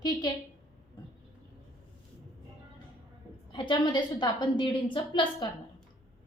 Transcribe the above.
ठीक आहे. ह्याच्यामध्ये सुद्धा आपण 1.5 इंच प्लस करणार.